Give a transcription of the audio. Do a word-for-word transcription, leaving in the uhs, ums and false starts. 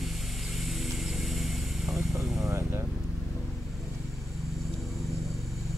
Probably plugging right there.